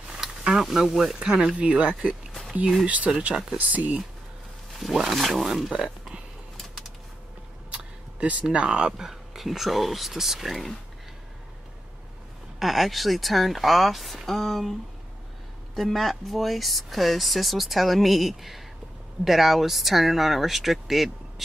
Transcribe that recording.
I don't know what kind of view I could use so that y'all could see what I'm doing, but this knob controls the screen. I actually turned off the map voice because sis was telling me that I was turning on a restricted.